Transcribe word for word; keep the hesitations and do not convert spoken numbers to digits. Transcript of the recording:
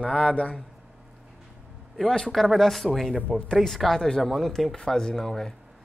Nada. Eu acho que o cara vai dar surrender, pô. Três cartas da mão, não tem o que fazer não, velho.